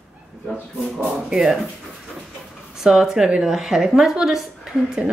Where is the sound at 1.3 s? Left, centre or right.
Centre.